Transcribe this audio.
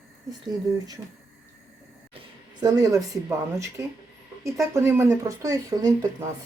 І слідуючу. Залила всі баночки. І так вони в мене простоять хвилин 15.